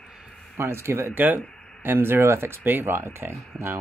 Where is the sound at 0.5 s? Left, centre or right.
Right.